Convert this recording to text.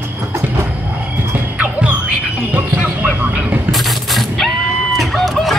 Gosh, what's this lever do?